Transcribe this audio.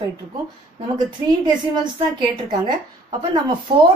போயிட்டு இருக்கும். நமக்கு 3 டெசிமல்ஸ் தான் கேட்டிருக்காங்க. அப்போ நம்ம 4.